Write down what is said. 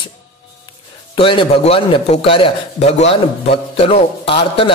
તો એણે ભગવાનને પોકાર્યા. ભગવાન ભક્તનો આર્તનાદ.